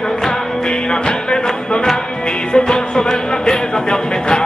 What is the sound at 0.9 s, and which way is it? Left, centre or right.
Music, left.